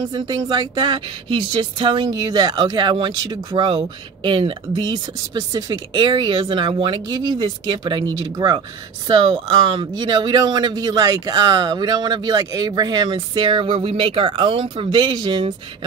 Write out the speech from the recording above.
And things like that. He's just telling you that, okay, I want you to grow in these specific areas, and I want to give you this gift, but I need you to grow. So, you know, we don't want to be like Abraham and Sarah, where we make our own provisions and